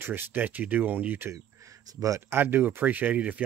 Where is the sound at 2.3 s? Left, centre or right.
Right.